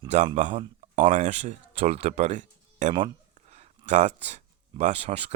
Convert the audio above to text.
যানবাহন অনায়াসে চলতে পারে এমন কাজ বা সংস্কার।